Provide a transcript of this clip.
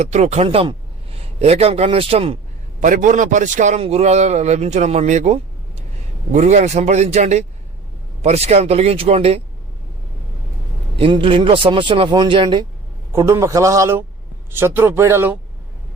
శత్రు కంఠం ఏకం కన్విష్టం పరిపూర్ణ పరిష్కారం గురుగారు లభించనమ్మ. మీకు గురుగారిని సంప్రదించండి, పరిష్కారం తొలగించుకోండి. ఇంట్లో సమస్యలను ఫోన్ చేయండి. కుటుంబ కలహాలు, శత్రు పీడలు.